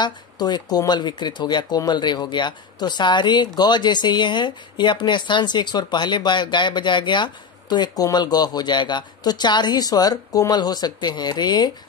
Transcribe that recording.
तो एक कोमल विकृत हो गया, कोमल रे हो गया। तो सारे ग जैसे ये हैं, ये अपने स्थान से एक स्वर पहले गाया बजाया गया तो एक कोमल ग हो जाएगा। तो चार ही स्वर कोमल हो सकते हैं, रे,